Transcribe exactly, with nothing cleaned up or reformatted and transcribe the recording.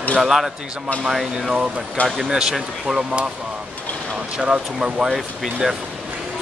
With a lot of things on my mind, you know, but God gave me the strength to pull them off. Uh, uh, shout out to my wife, being there.